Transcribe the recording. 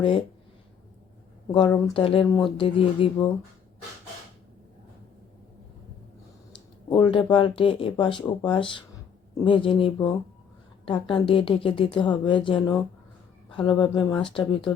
গরম তেলের মধ্যে দিয়ে দিব। উল্টে পাল্টে এপাশ ওপাশ ভেজে নিব। ঢাকনা দিয়ে ঢেকে দিতে হবে যেন ভালোভাবে মাছটা ভিতর।